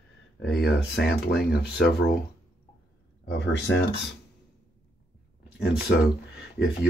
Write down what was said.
A sampling of several of her scents. And so if you